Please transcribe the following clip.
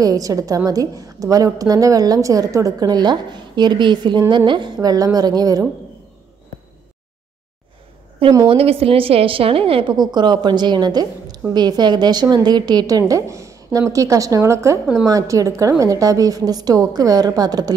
വേവിച്ചെടുത്താൽ മതി. അതുപോലെ ഒട്ടും തന്നെ വെള്ളം ചേർത്ത് കൊടുക്കണില്ല. ഈ ഒരു ബീഫിൽ നിന്ന് തന്നെ വെള്ളം ഇറങ്ങി വരും. ഒരു 3 വിസിലിന് ശേഷമാണ് ഞാനിപ്പോൾ കുക്കർ ഓപ്പൺ ചെയ്യണത്. ബീഫ് ഏകദേശം വെന്ത് കിട്ടിയിട്ടുണ്ട്. നമുക്ക് ഈ കഷ്ണങ്ങളൊക്കെ ഒന്ന് മാറ്റിയെടുക്കണം. എന്നിട്ട് ആ ബീഫിന്റെ സ്റ്റോക്ക് വേറൊരു പാത്രത്തിൽ